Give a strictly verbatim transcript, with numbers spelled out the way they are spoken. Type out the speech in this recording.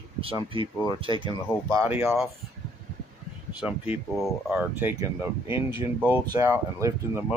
Some people are taking the whole body off. Some people are taking the engine bolts out and lifting the motor.